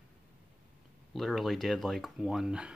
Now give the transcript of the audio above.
Literally did like one